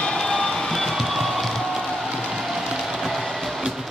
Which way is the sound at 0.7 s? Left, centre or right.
Centre.